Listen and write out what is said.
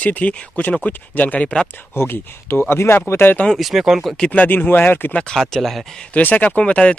ही कुछ ना कुछ जानकारी प्राप्त होगी। तो अभी मैं आपको बता देता हूँ इसमें कौन कितना दिन हुआ है और कितना खाद चला है। तो जैसा कि आपको मैं बता देता